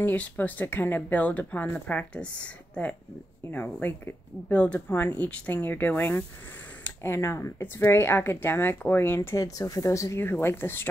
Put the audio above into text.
You're supposed to kind of build upon the practice that, you know, like build upon each thing you're doing. And it's very academic oriented. So for those of you who like the